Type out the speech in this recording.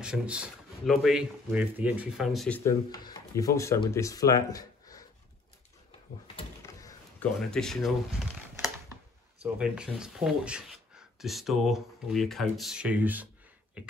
Entrance lobby with the entry phone system. You've also, with this flat, got an additional sort of entrance porch to store all your coats, shoes, etc.